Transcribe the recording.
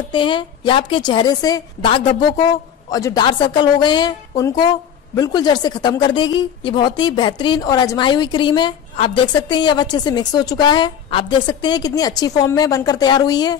सकते हैं। ये आपके चेहरे से दाग धब्बों को और जो डार्क सर्कल हो गए हैं उनको बिल्कुल जड़ से खत्म कर देगी। ये बहुत ही बेहतरीन और आजमाई हुई क्रीम है। आप देख सकते हैं ये अब अच्छे से मिक्स हो चुका है। आप देख सकते हैं कितनी अच्छी फॉर्म में बनकर तैयार हुई है।